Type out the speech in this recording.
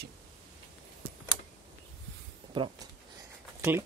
Pronto. Clique.